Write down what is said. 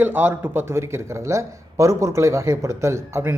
6 to 10 வரைக்கும் இருக்கிறதுல பருப்பொருட்களை வகைப்படுத்தல் அப்படின்னு.